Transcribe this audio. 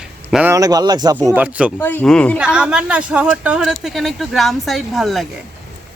না না, অনেক ভালো লাগছে আপু, বাস্তব। আমার না শহর টহরের থেকে না একটু গ্রাম সাইড ভাল লাগে।